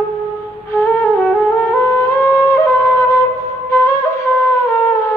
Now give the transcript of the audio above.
(no speech)